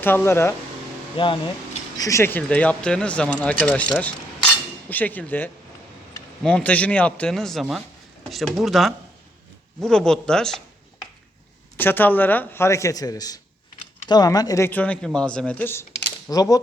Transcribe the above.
Çatallara, yani şu şekilde yaptığınız zaman arkadaşlar, bu şekilde montajını yaptığınız zaman işte buradan bu robotlar çatallara hareket verir. Tamamen elektronik bir malzemedir. Robot.